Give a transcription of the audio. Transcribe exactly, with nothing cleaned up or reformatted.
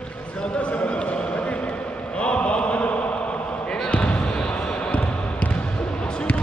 Serdar sen hadi. Tamam tamam hadi.